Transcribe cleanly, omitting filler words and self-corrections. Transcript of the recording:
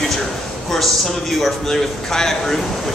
Future. Of course, some of you are familiar with the kayak room, which